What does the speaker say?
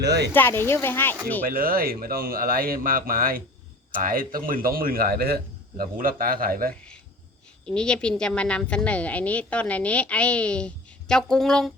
เลย จ้าเดี๋ยวหิ้วไปให้ อยู่ นี่ ไปเลย ไม่ต้องอะไรมากมาย ขายตั้งหมื่น20,000ขายไปเถอะหลับหูหลับตาขายไป อันนี้ยายพินจะมานำเสนอไอ้นี้ต้นไอ้นี้ ไอ้เจ้ากรุงลง